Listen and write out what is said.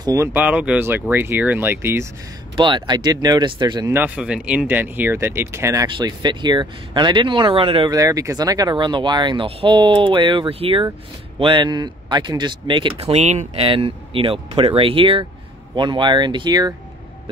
Coolant bottle goes like right here and like these, but I did notice there's enough of an indent here that it can actually fit here, and I didn't want to run it over there because then I got to run the wiring the whole way over here when I can just make it clean and, you know, put it right here, one wire into here, the